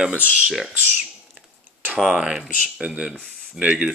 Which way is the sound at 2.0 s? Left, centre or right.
Centre.